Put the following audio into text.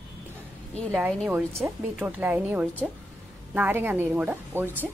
ഈ ലായനി ഒഴിച്ച്, ബീറ്റ്റൂട്ട് ലായനി ഒഴിച്ച് നാരങ്ങ നീരും കൂടെ ഒഴിച്ച്.